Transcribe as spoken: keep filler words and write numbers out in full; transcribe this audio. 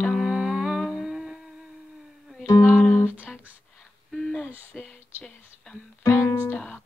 Don't read a lot of text messages from friends talk.